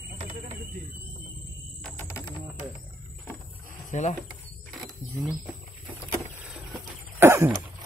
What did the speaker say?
Saya lah di sini.